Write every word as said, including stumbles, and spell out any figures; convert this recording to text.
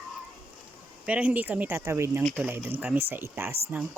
Pero hindi kami tatawid ng tulay. Doon kami sa itaas ng